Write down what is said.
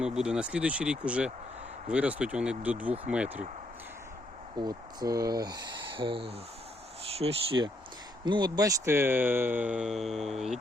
Буде на слідуючий рік вже виростуть вони до 2 метрів. От, що ще? Ну, от бачите,